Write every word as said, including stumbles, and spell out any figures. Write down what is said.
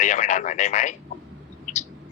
ระยะเวลาหน่อยได้ไหม